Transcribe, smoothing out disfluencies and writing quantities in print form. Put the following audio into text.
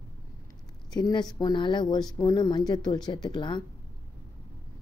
சின்ன ஸ்பூனால் ஒரு ஸ்பூனு மஞ்சத்தூள் சேர்த்துக்கலாம்.